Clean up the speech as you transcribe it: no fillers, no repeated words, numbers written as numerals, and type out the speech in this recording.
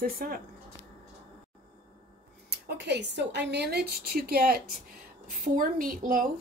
This up. Okay, so I managed to get 4 meatloafs.